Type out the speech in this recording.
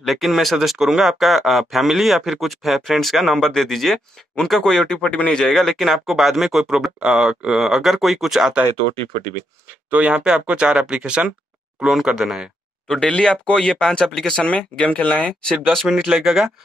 लेकिन मैं सजेस्ट करूंगा आपका फैमिली या फिर कुछ फ्रेंड्स का नंबर दे दीजिए, उनका कोई OTP नहीं जाएगा, लेकिन आपको बाद में कोई प्रॉब्लम अगर कोई कुछ आता है तो OTP। तो यहाँ पे आपको 4 एप्लीकेशन क्लोन कर देना है। तो डेली आपको ये 5 एप्लीकेशन में गेम खेलना है, सिर्फ 10 मिनट लगेगा।